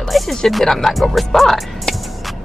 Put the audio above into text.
Relationship, then I'm not gonna respond.